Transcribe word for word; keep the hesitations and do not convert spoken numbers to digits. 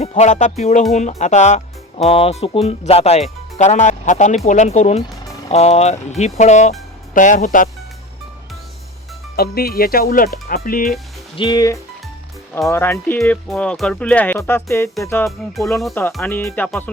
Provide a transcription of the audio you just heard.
हे फळ आता पिवळं होऊन आता अ, सुकून जात आहे, कारण हाताने पोलन करून अ, ही फळं तयार होतात. अगदी याच्या उलट आपली जी अ, रानटी अ, करटुले आहे, स्वतःच ते त्याचं पोलन होतं आणि त्यापासून.